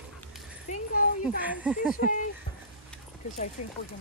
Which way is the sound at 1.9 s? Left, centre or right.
Left.